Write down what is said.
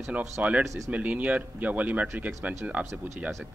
Of solids, इसमें linear या volumetric expansion आपसे पूछी जा सकती है।